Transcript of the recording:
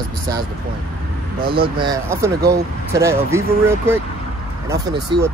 That's besides the point. But look, man, I'm finna go to that Ivivva real quick, and I'm finna see what